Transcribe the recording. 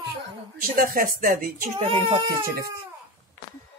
Kişi də xəstədir, 2-3 dəfə infarkt keçiribdir.